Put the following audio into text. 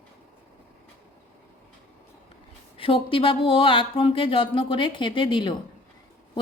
শক্তিবাবু ও আক্রমকে যত্ন করে খেতে দিল।